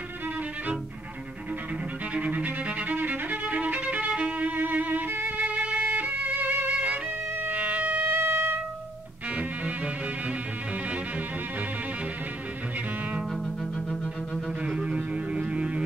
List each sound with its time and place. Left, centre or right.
2.1 s music: right
5.4 s violin: right
6.7 s music: right
14.7 s music: centre